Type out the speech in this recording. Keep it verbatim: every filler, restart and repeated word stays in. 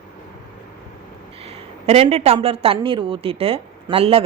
ரெண்டு டம்ளர் தண்ணீர் ஊற்றிட்டு நல்லா.